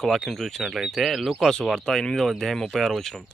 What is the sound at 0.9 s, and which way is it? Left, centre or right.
Speech, centre.